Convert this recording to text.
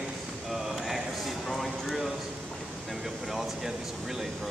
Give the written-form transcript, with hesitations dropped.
Accuracy throwing drills. Then we're gonna put it all together, do some relay throws.